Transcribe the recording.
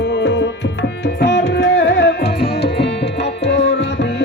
করে বন্ধু অপরাধী।